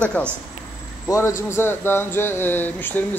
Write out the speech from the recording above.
Kalsın. Bu aracımıza daha önce müşterimiz